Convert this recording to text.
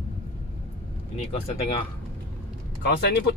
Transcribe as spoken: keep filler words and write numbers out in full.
Ini kawasan tengah. Kawasan ni pun.